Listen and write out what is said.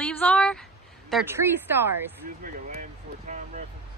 Leaves are? They're tree stars. You just make a Land Before Time reference.